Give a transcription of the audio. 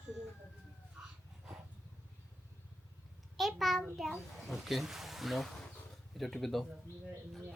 এই পাউডার। ওকে, নাও, এটা টিপে দাও।